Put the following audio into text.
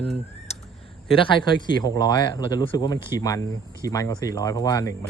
คือถ้าใครเคยขี่ 600อะเราจะรู้สึกว่ามันขี่มันกว่า 400 เพราะว่าหนึ่งมัน